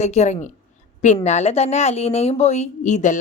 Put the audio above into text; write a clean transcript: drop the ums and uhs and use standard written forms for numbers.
ഇറങ്ങി. പിന്നാലെ തന്നെ അലീനയും പോയി. ഇതെല്ലാം.